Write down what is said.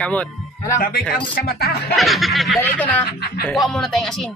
Kamot. Alam. Sabi kamot sa mata. Dahil ito na, kuha muna tayong asin.